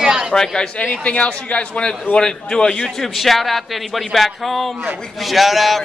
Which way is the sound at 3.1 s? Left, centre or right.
Centre.